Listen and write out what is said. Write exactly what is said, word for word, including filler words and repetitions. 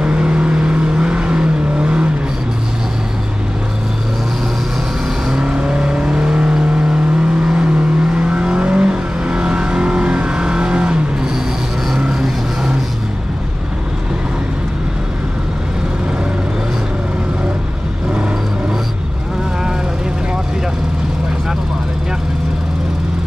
Ah, la neve morbida.